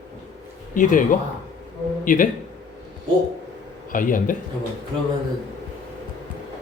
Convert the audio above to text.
이해돼, 이거? 이해돼? 오? 아, 이해 안 돼? 잠깐만, 그러면은.